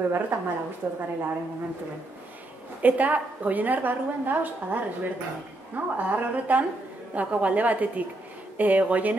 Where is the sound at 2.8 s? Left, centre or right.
Right.